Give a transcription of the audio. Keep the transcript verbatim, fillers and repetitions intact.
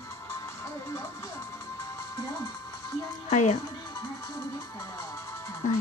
어, 여기요. 그럼 기영이와 아야. 친구를 맞춰보겠어요.